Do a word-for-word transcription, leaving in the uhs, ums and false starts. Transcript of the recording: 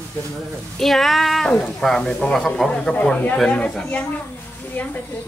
อีหยัง ป้าแม่ก็ว่าเขาเผากินกระปนเป็นว่าซั่น เลี้ยงเลี้ยงไปถือ